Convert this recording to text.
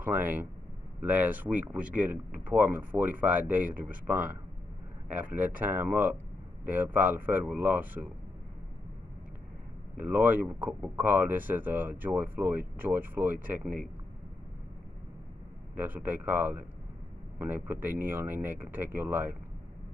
Claim last week, which gave the department 45 days to respond. After that time up, they'll file a federal lawsuit. The lawyer will call this as a George Floyd technique. That's what they call it when they put their knee on their neck and take your life.